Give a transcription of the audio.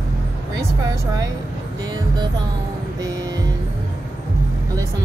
Rinse first, right? Then the foam, then unless I'm